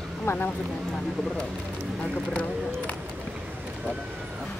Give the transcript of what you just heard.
Kemana maksudnya? Kemana? Ke Berau. Ah, ke Berau.